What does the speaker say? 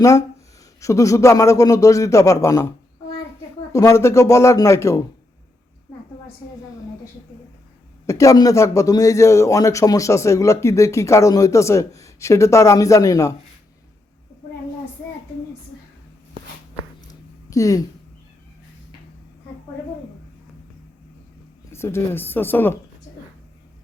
না, শুধু শুধু আমার কোনো দোষ দিতে পারবা না। ও আর একটা কথা। তোমার তো কেউ বলার নাই কেউ। না, তোমার ছেড়ে যাবো না, এটা সত্যি কথা। কেমনে থাকবা তুমি? এই যে অনেক সমস্যা আছে, এগুলা কি দিয়ে কি কারণ হইতেছে সেটা তো আর আমি জানি না। উপরে আল্লাহ আছে আর তুমি আছো। কি? থাক, পরে বলবো। আচ্ছা, ঠিক আছে, চলো। চলো।